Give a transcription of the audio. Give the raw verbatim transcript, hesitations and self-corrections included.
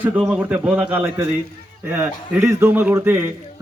దోమ కుడితే బోధకాలు అవుతుంది, ఎడిస్ దోమ కుడితే.